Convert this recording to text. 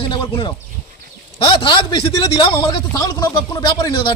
একবার গুনে নাও। হ্যাঁ থাক, বেশি দিলে দিলাম, আমার কাছে সাউন্ড কোনো ব্যাপারই নেই দাদা।